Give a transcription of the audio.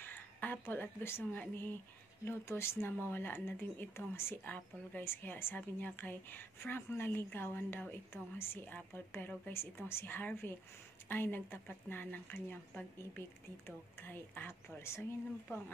Apple at gusto nga ni Lotus na mawala na din itong si Apple, guys. Kaya sabi niya kay Frank na ligawan daw itong si Apple. Pero guys, itong si Harvey ay nagtapat na ng kanyang pag-ibig dito kay Apple. So yun lang po ang